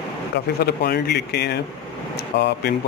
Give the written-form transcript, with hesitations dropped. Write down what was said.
काफ़ी सारे पॉइंट लिखे हैं, आप इन।